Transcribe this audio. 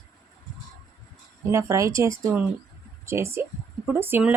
ఇలా ఫ్రై చేసి ఇప్పుడు సిమ్లో.